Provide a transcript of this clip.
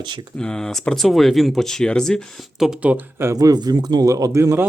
Спрацьовує він по черзі, тобто ви ввімкнули один раз.